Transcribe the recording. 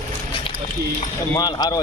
પછી માલ સારો.